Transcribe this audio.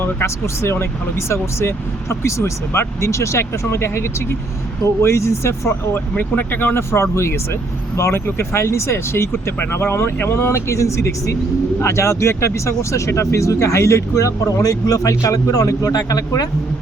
কাজ করছে, অনেক ভালো ভিসা করছে, সব কিছু হয়েছে। বাট দিন শেষে একটা সময় দেখা গেছে কি, তো ওই এজেন্সি মানে কোনো একটা কারণে ফ্রড হয়ে গেছে বা অনেক লোকের ফাইল নিছে, সেই করতে পারে না। আবার এমনও অনেক এজেন্সি দেখছি আর যারা দুই একটা ভিসা করছে, সেটা ফেসবুকে হাইলাইট করে পরে অনেকগুলো ফাইল কালেক্ট করে, অনেকগুলো টাকা কালেক্ট করে।